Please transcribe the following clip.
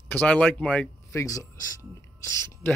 Because I like my things to